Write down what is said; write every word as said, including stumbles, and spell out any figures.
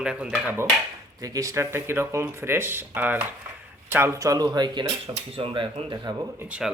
আমরা এখন দেখাবো যে কিস্টারটা কীরকম ফ্রেশ আর চালু চালু হয় কিনা, সব কিছু আমরা এখন দেখাবো ইনশাআল্লাহ।